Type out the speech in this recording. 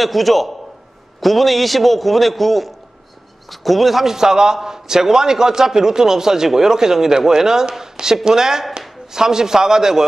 9죠. 9분의 25, 9분의 9, 9분의 34가 제곱하니까 어차피 루트는 없어지고 이렇게 정리되고 얘는 10분의 34가 되고요.